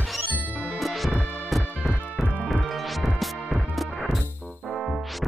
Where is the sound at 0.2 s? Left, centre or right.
Right.